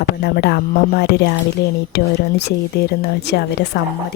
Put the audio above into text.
അപ്പോൾ നമ്മുടെ അമ്മമാർ രാവിലെ എണീറ്റ് ഓരോന്ന് ചെയ്തു തരുന്ന വെച്ചാൽ അവരെ.